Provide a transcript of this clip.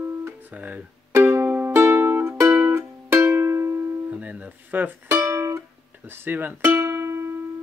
So, and then the fifth to the seventh.